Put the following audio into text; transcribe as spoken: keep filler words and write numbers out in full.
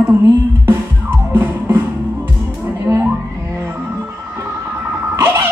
ตรงนี้ เข้าใจไหมเออ